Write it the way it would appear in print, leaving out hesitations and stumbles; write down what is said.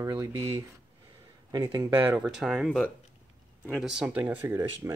Really be anything bad over time, but it is something I figured I should mention.